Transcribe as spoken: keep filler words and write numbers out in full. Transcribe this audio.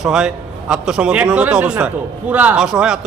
অসহায় আত্মসমর্পণের মতো অবস্থা, পুরা অসহায়।